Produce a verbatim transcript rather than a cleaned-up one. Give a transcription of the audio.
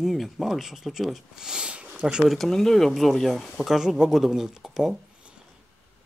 Момент, мало ли что случилось. Так что рекомендую, обзор я покажу. Два года назад покупал.